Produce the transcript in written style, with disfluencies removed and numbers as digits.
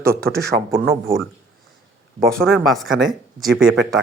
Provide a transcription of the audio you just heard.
তথ্যটি সম্পূর্ণ ভুল। বছরের মাঝখানে জিপিএফের টাকা।